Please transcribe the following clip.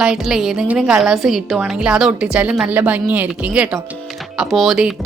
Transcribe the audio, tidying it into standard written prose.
ആയിട്ടുള്ള ഏതെങ്കിലും കളേഴ്സ് കിട്ടുവാണെങ്കിൽ അത് ഒട്ടിച്ചാലും നല്ല ഭംഗിയായിരിക്കും കേട്ടോ. അപ്പോൾ ഇത്.